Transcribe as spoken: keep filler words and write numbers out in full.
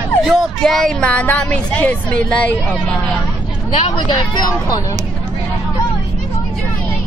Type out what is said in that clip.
You're gay, man. That means kiss me later, man. Now we're gonna film Connor.